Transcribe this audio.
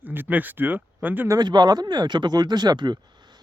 Gitmek istiyor. Ben diyorum demek ki bağladım ya. Köpek o yüzden şey yapıyor.